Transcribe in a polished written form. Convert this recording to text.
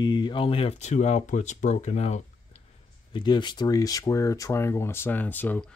I only have two outputs broken out. It gives three: square, triangle, and a sine. So